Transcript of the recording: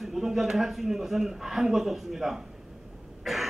노동자들이 할 수 있는 것은 아무것도 없습니다.